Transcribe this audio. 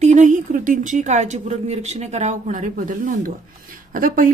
तीनही कृतींची काळजीपूर्वक निरीक्षणे करा, होणारे बदल नोंदवा. आता पहिली.